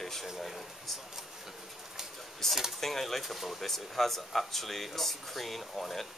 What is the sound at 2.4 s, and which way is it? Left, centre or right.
Speech, centre.